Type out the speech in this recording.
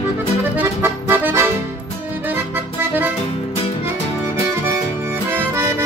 (no speech)